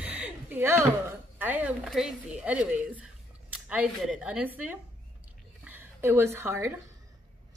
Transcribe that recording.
Yo, I am crazy. Anyways, I did it. Honestly, it was hard.